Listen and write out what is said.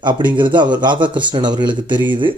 அப்படிங்கிறது அவர் ராதாகிருஷ்ணன் அவர்களுக்கு தெரியுது.